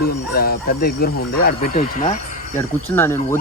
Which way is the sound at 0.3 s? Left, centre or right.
Left.